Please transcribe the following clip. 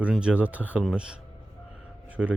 Ürün cihaza takılmış. Şöyle.